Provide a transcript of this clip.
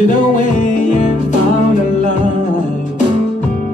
Away and found a life.